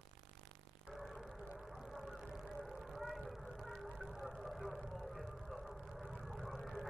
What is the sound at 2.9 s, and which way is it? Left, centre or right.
Vehicle, centre.